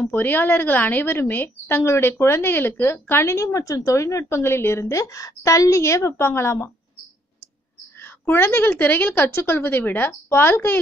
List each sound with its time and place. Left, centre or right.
0.1 s a woman's voice: left
8.0 s a woman's voice: left